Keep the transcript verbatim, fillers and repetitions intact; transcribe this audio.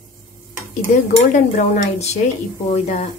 இது golden brown ஆயிடுச்சு. இப்போது இதை